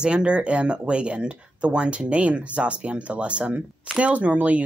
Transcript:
Alexander M. Wiegand, the one to name Zospeum tholussum. Snails normally